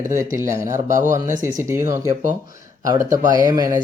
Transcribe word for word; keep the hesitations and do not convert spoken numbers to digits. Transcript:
അടുത്ത് തെറ്റില്ല. അങ്ങനെ അർബാബ് വന്ന് C C T V നോക്കിയപ്പോൾ അവിടുത്തെ പഴയ മാനേജർ.